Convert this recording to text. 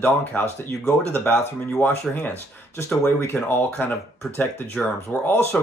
Donkhouse that you go to the bathroom and you wash your hands. Just a way we can all kind of protect the germs. We're also